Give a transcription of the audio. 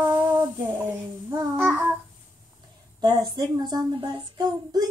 All day long. Uh-oh. The signals on the bus go bling.